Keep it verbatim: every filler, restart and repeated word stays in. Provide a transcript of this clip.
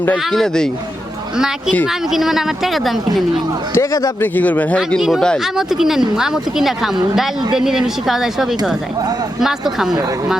ডাল কিনে দেই। না কিনবো, আমি কিনবো না, আমার টাকা দাম কিনে নিবেন। টাকা দিয়ে আপনি কি করবেন? হ্যাঁ, কিনবো ডাল। আমি তো কিনে নিবো, আমি তো কিনে খামু। ডাল দিয়ে নিরামিষ খাওয়া যায়, সবই খাওয়া যায়, মাছ তো খামু না। মাছ।